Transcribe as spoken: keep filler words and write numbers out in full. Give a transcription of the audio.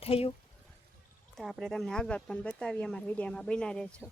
થયું. તો આપણે તમને આગળ પણ બતાવીએ, અમારા વિડીયામાં બન્યા રહેજો.